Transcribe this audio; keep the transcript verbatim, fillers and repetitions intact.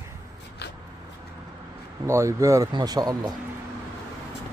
الله يبارك ما شاء الله.